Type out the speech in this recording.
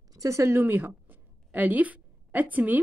تسلمها. ألف، التميم.